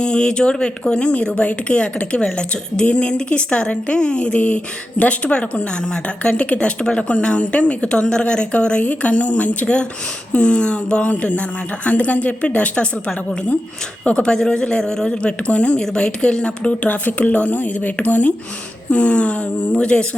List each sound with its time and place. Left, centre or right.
0.0 s speech: centre
16.8 s speech: left